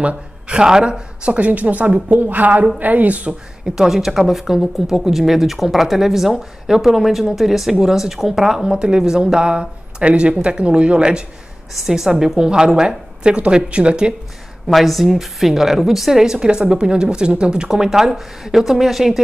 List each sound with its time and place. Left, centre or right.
0.0 s a sound: right
0.6 s a woman's voice: centre; by 3.3 s right
3.6 s a woman's voice: centre
14.7 s a woman's voice: centre